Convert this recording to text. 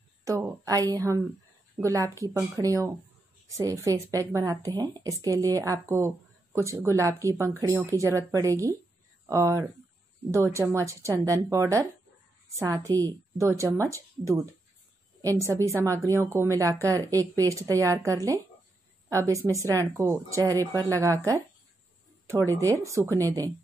तो आइए हम गुलाब की पंखुड़ियों से फेस पैक बनाते हैं। इसके लिए आपको कुछ गुलाब की पंखुड़ियों की ज़रूरत पड़ेगी और 2 चम्मच चंदन पाउडर, साथ ही 2 चम्मच दूध। इन सभी सामग्रियों को मिलाकर एक पेस्ट तैयार कर लें। अब इस मिश्रण को चेहरे पर लगाकर थोड़ी देर सूखने दें।